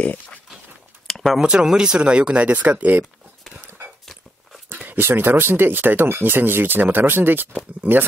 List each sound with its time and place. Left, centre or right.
0.0 s pig: left
1.0 s a sound: centre
1.4 s speech: centre
4.7 s dog: right
5.0 s speech: right